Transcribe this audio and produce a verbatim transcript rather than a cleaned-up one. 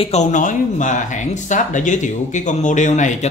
Cái câu nói mà hãng Sharp đã giới thiệu cái con model này cho.